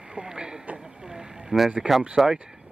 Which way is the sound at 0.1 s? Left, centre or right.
Right.